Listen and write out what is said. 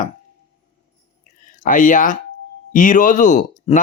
అయ్యా, ఈరోజు నా